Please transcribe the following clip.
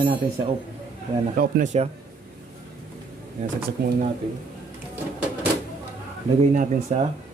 Natin sa off. Ayan, naka-off na siya. Ayan, saksak muna natin. Lagay natin sa